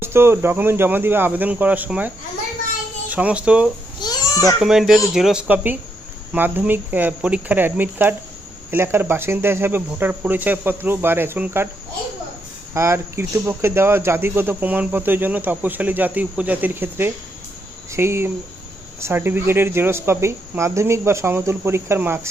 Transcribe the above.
সমস্ত ডকুমেন্ট জমা দিয়ে আবেদন করার সময় সমস্ত ডকুমেন্টের জেরক্স কপি, মাধ্যমিক পরীক্ষার অ্যাডমিট কার্ড, এলাকার বাসিন্দা হিসাবে ভোটার পরিচয়পত্র বা রেশন কার্ড, আর কর্তৃপক্ষের দেওয়া জাতিগত প্রমাণপত্রের জন্য তপশিলি জাতি উপজাতির ক্ষেত্রে সেই সার্টিফিকেটের জেরক্স কপি, মাধ্যমিক বা সমতুল পরীক্ষার মার্কশিট।